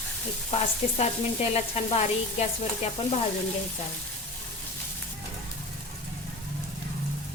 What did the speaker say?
एक 5 ते 7 मिनिटं याला छान बारीक गॅसवरती आपण भाजून घ्यायचं आहे.